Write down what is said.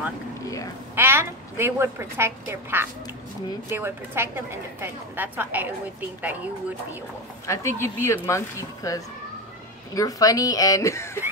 Yeah. And they would protect their pack. They would protect them and defend them. That's why I would think that you would be a wolf. I think you'd be a monkey because you're funny and...